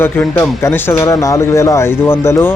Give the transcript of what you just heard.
క్వింటం కనిష్ట ధర 4,500.